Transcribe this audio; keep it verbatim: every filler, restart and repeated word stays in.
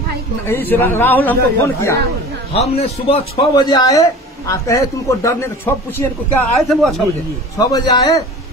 इस रा- राहुल हमको फोन किया, हमने सुबह छह बजे आए आ कहे तुमको डरने का छह पूछिए इनको क्या आए थे वो छह बजे छह बजे आए।